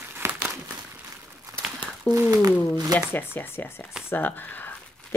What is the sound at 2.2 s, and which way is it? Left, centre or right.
Speech, right.